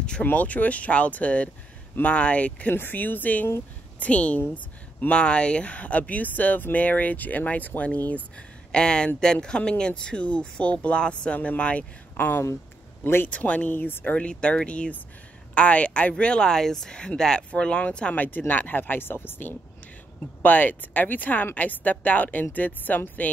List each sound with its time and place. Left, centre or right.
0.2 s speech: left
2.7 s speech: left
14.1 s speech: centre
18.1 s speech: left